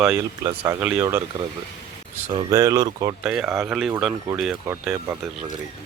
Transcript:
வாயில் ப்ளஸ் அகழியோடு இருக்கிறது. ஸோ வேலூர் கோட்டை அகழியுடன் கூடிய கோட்டையை பார்த்துக்கிட்டு இருக்கிறீங்க.